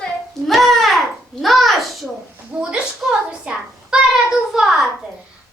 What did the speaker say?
Ме, нащо? Будеш козуся передувати.